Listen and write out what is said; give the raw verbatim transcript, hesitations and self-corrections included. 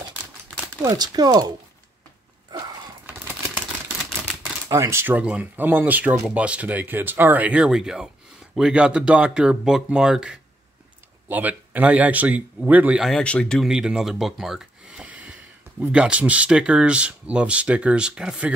Let's go. I'm struggling. I'm on the struggle bus today, kids. All right, here we go. We got the Doctor bookmark. Love it. And I actually, weirdly, I actually do need another bookmark. We've got some stickers. Love stickers. Gotta figure